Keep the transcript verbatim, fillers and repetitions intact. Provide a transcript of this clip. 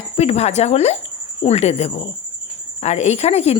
এক পিঠ ভাজা হলে উল্টে দেব। আর এইখানে কিন্তু।